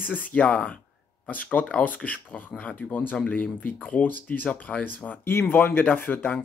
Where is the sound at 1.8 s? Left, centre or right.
Left.